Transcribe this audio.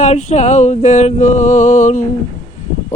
সাউদের দন।